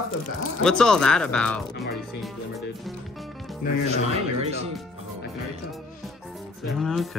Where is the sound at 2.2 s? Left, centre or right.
Centre.